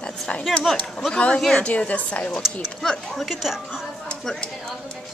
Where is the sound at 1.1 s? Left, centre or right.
Left.